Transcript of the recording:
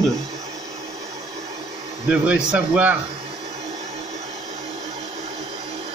Devrait savoir.